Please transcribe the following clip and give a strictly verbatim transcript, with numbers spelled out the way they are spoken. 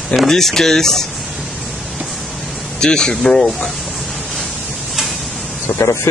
In this case, this is broke. So gotta fix.